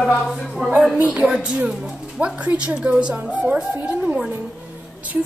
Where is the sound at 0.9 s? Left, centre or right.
Right.